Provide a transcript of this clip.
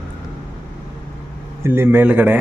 ಇಲ್ಲಿ ಮೇಲ್ಗಡೆ.